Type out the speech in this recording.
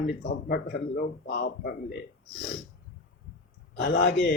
చంపటంలో పాపం లేదు. అలాగే.